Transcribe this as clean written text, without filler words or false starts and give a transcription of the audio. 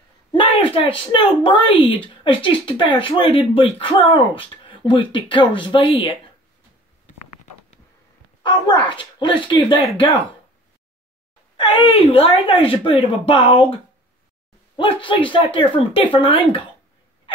Now's that snow bridge is just about ready to be crossed with the Corvette. All right, let's give that a go. Hey, there's a bit of a bog. Let's see that there from a different angle.